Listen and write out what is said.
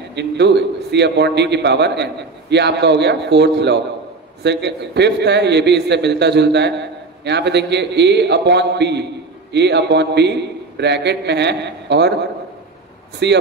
Into C upon D की power n। ये आपका हो गया fourth law. Fifth है, ये भी इससे मिलता जुलता है। यहाँ पे देखिए a upon b bracket में है और c।